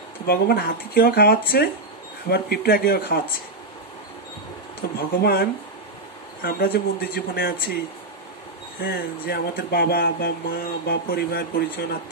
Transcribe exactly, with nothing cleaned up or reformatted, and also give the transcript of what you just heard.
তো ভগবান হাতিকেও খাওয়াচ্ছে, আবার পিঁপড়াকেও খাওয়াচ্ছে। তো ভগবান, আমরা যে মন্দির জীবনে আছি, হ্যাঁ, যে আমাদের বাবা বা মা বা পরিবার পরিজন।